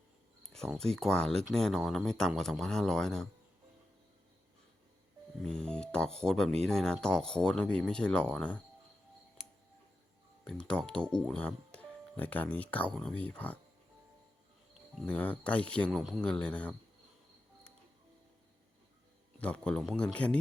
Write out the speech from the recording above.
2 ซี่กว่าลึกแน่นอนนะไม่ต่ำกว่า 2,500 นะครับ มีตอกโค้ดแบบนี้ด้วยนะตอกโค้ดนะพี่ไม่ใช่หล่อนะ เป็นตอกตัวอุนะครับ รายการนี้เก่านะพี่พระ เนื้อใกล้เคียงหลวงพ่อเงินเลยนะครับ drop กว่าหลวงพ่อเงินแค่นิด